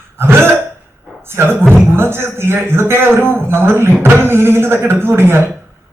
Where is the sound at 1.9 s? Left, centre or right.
Right.